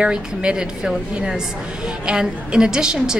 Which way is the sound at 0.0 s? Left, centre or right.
Centre.